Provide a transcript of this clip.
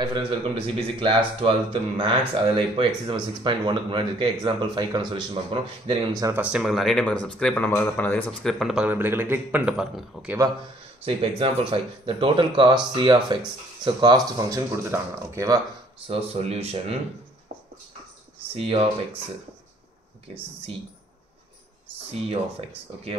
Hi friends, welcome to CBSE class 12th maths. அதில் இப்போ exercise 6.1க்கு முன்னாடி இருக்க எக்ஸாம்பிள் 5க்கான சொல்யூஷன் பார்க்க போகிறோம். இதை நீங்கள் channel first time நிறைய டைம் பார்க்குற சப்ஸ்கிரைப் பண்ணாதீங்க, சப்ஸ்கிரைப் பண்ணி பக்கத்தில் பெல் ஐக்கனை கிளிக் பண்ணிட்டு பாருங்க. ஓகேவா? ஸோ இப்போ example 5, the total cost C of x. So cost function கொடுத்துட்டாங்க. ஓகேவா? So solution C of x. Okay, C of x. Okay.